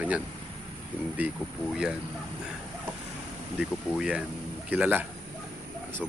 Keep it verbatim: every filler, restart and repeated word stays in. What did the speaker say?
Yan. Hindi ko po yan hindi ko po yan kilala. So.